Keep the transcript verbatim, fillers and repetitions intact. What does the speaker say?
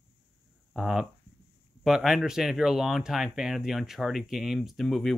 Uh, but I understand if you're a longtime fan of the Uncharted games, the movie